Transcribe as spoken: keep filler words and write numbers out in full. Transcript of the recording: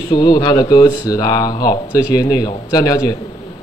输入它的歌词啦，哈，这些内容，这样了解。